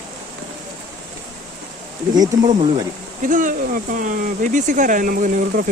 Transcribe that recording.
ഇത് കയറ്റുമ്പോഴും മുള്ളു വരും. ഇത് BBC-കാരായ നമുക്ക് നെഹ്റു ട്രോഫി.